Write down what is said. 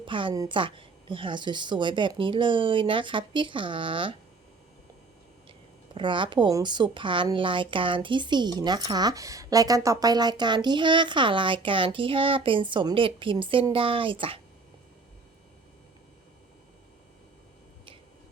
พรรณจ้ะเนื้อหาสวยๆแบบนี้เลยนะคะพี่ขา พระผงสุพรรณรายการที่ 4 นะคะ รายการต่อไปรายการที่ 5 ค่ะ รายการที่ 5 เป็นสมเด็จพิมพ์เส้นได้จ้ะ